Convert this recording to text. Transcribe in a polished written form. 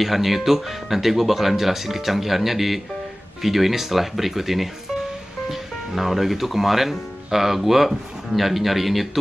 Kecanggihannya itu nanti gue bakalan jelasin kecanggihannya di video ini setelah berikut ini. Nah udah gitu kemarin gue nyari-nyari ini tuh.